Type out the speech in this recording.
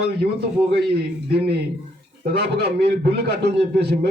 Youth పోగయ్యి దీన్ని దాదాపుగా మీరు బిల్లు కట్టని చెప్పేసి.